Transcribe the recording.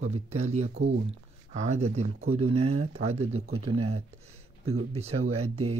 وبالتالي يكون عدد الكودونات بيساوي قد إيه؟